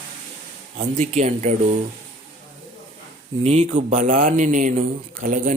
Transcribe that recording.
అందుకే అంటాడు, నీకు బలాన్ని నేను కలగ.